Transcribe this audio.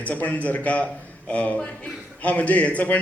याचं पण जर का, हा म्हणजे याचं पण.